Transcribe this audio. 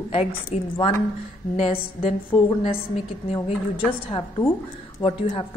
Eggs in one nest, then four nests में कितने होंगे? You just have to, what you have to